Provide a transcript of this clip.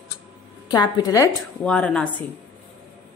Capital at Varanasi.